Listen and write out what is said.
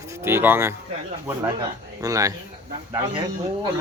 ตีกลองอ่ะ วนไรครับ นั่นไร ดังแฮงโอ้